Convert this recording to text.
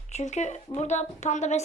Çünkü burada panda.